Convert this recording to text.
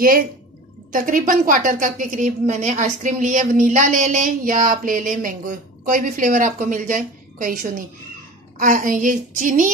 ये तकरीबन quarter cup के करीब मैंने आइसक्रीम ली है। वनीला ले लें या आप ले लें मैंगो, कोई भी फ्लेवर आपको मिल जाए, कोई इशू नहीं। ये चीनी।